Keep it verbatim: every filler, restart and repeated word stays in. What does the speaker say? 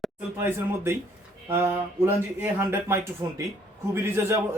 প্রাইসের মধ্যেই Ulanzi a hundred মাইক্রোফোনটি খুবই।